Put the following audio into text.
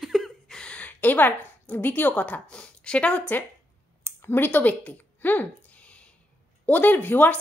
এবার দ্বিতীয় কথা, সেটা হচ্ছে মৃত ব্যক্তি, ওদের ভিউয়ার্স।